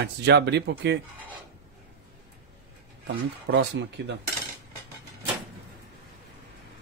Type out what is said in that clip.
Antes de abrir, porque tá muito próximo aqui da...